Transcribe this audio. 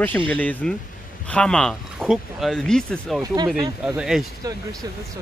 Grisham gelesen. Hammer. Guckt, liest es euch unbedingt. Also echt. John Grisham ist schon.